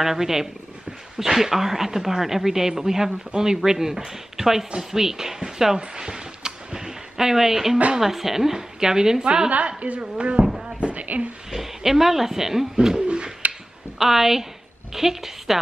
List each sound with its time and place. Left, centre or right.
0.0 s a woman's voice: centre
5.8 s a sound: centre
8.0 s a woman's voice: centre
9.2 s a woman's voice: right
11.5 s a woman's voice: centre
13.0 s bird: right
13.9 s a woman's voice: centre